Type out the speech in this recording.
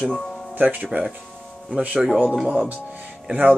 Texture pack. I'm going to show you all the mobs and how